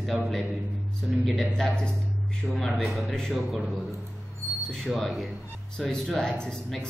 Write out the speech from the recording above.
Without labelling. So ನಿಮಗೆ depth Axis show ಮಾಡಬೇಕು ಅಂದರೆ ಶೋ ಕೊಡ್ಬೋದು. ಸೊ ಶೋ ಆಗಿದೆ. ಸೊ ಇಷ್ಟು ಆಕ್ಸಿಸ್. ನೆಕ್ಸ್ಟ್.